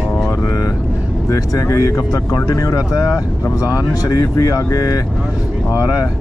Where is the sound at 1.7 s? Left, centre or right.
Left.